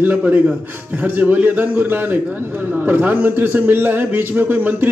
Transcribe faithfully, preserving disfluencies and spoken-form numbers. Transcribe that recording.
मिलना पड़ेगा। प्यार से बोलिए धन गुरु नानक। प्रधानमंत्री से मिलना है, बीच में कोई मंत्री।